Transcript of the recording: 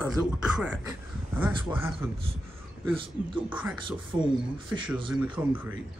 A little crack, and that's what happens. There's little cracks that form, fissures in the concrete.